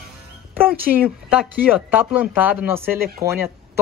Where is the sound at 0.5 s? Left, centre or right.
Centre.